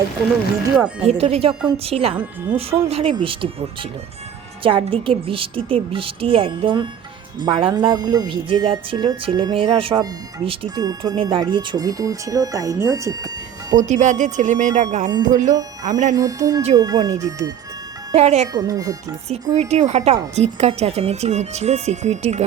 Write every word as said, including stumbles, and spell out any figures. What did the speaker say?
কোনো ভিডিও আপনাদের। ভেতরে যখন ছিলাম মুষলধারে বৃষ্টি পড়ছিল, চারদিকে বৃষ্টিতে বৃষ্টি, একদম বারান্দাগুলো ভিজে যাচ্ছিল। ছেলেমেয়েরা সব বৃষ্টিতে উঠোনে দাঁড়িয়ে ছবি তুলছিল, তাই নিয়েও চিৎকার। প্রতিবাদে ছেলেমেয়েরা গান ধরলো, আমরা নতুন যৌবনেরই দূত। আর এক অনুভূতি, সিকিউরিটি হটাও, চিৎকার চেঁচামেচি হচ্ছিল, সিকিউরিটি।